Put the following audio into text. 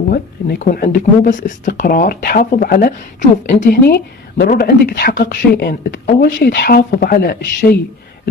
إنه يكون عندك مو بس استقرار، تحافظ على، شوف أنت هني ضروري عندك تحقق شيئين. أول شيء تحافظ على الشيء.